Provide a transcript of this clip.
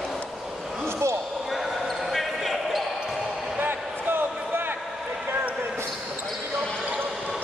Loose ball. Get back, let's go, get back. Take care of it.